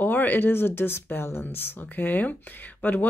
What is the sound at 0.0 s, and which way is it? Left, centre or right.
Speech, left.